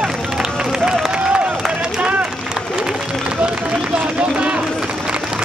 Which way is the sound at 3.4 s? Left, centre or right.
Right.